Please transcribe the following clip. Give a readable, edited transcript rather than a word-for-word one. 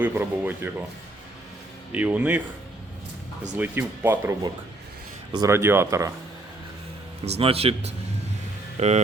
Випробувати його. І у них злетів патрубок з радіатора. Значить,